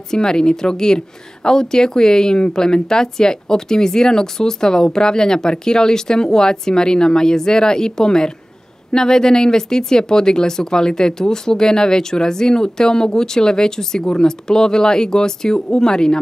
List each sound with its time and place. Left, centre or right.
0.1 s a woman's voice: centre